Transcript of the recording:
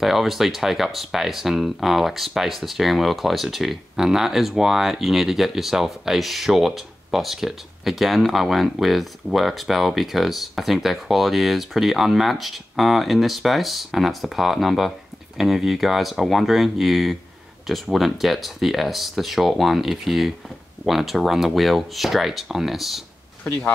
They obviously take up space and like space the steering wheel closer to you. And that is why you need to get yourself a short Boss kit. Again, I went with Worksbell because I think their quality is pretty unmatched in this space. And that's the part number. If any of you guys are wondering, you just wouldn't get the S, the short one, if you wanted to run the wheel straight on this. Pretty hard.